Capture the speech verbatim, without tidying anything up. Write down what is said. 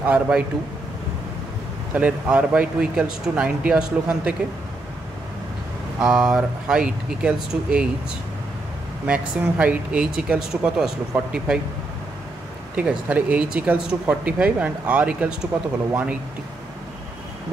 R by two তাহলে R by two equals to ninety আসলো ওখান থেকে আর height equals to H maximum height H equals to কত আসলো ফর্টি ফাইভ ঠিক আছে তাহলে H equals to forty five and R equals to কত হলো ওয়ান এইট্টি।